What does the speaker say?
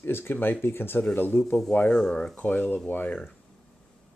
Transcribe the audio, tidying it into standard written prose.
might be considered a loop of wire or a coil of wire.